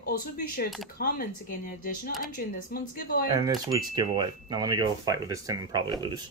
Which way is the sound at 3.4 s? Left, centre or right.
Centre.